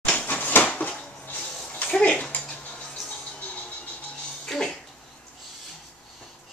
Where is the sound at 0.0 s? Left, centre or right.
Left.